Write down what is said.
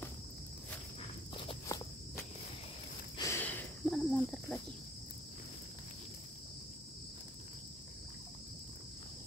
Bueno, montar por aquí.